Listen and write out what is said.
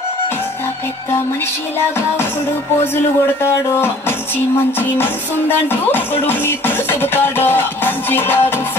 పెద్ద పెద్ద మనిషిలాగా ఒకడు పోజులు కొడతాడు, మంచి మంచి మనసుందంటూ ఒకడు నీతులు చెబుతాడు. మంచి కాదు.